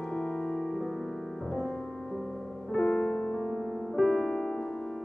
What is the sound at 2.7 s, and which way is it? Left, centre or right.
Music, centre.